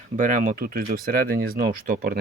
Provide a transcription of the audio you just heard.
Беремо тут ось до всередині знов штопорний.